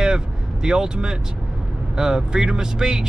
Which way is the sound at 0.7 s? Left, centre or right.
Centre.